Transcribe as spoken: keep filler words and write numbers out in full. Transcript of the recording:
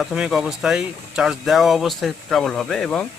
প্রাথমিক অবস্থায় চার্জ দেওয়া অবস্থায় ট্রাবল হবে এবং।